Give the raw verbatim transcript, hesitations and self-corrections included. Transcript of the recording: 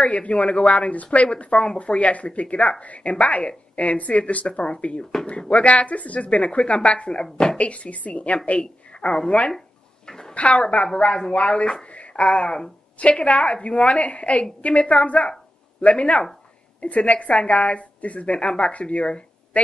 If you want to go out and just play with the phone before you actually pick it up and buy it and see if this is the phone for you. Well, guys, this has just been a quick unboxing of the H T C M eight uh, one, powered by Verizon Wireless. Um, check it out if you want it. Hey, give me a thumbs up. Let me know. Until next time, guys, this has been Unbox Reviewer.